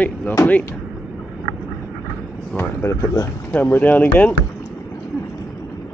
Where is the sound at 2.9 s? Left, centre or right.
Left.